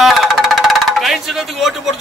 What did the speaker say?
கை சின்னத்துக்கு ஓட்டு போட்டு.